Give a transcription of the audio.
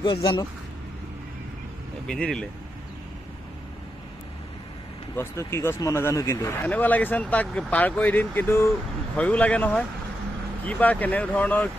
গছ জানো বিন্ধি দিলে। গছটো কি গছ মই নাজানো, কিন্তু এনেকুৱা লাগিছে তাক পাৰ কৰি দিম, কিন্তু ভয়ো লাগে নহয়, কি বা কেনে ধৰণৰ।